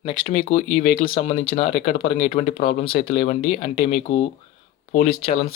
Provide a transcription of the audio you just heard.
Next మీకు ఈ vehicle సంబంధించిన రికార్డ్ పరంగా ఎటువంటి ప్రాబ్లమ్స్ అయితే లేవండి. అంటే మీకు పోలీస్ చలన్స్.